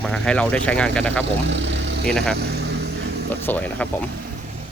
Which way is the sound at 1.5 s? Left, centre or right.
Right.